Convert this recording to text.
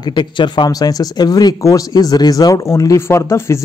Architecture, farm sciences, every course is reserved only for the physical.